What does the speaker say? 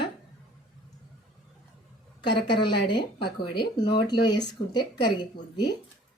కరకరలాడే పకోడీ నోట్లో వేసుకుంటే కరిగిపోద్ది.